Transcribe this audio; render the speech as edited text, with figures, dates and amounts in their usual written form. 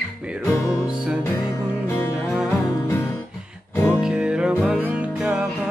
मेरो सधैँ गुनगुनाउने पोखेर मनका।